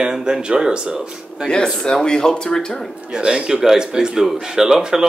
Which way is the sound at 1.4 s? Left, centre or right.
Centre.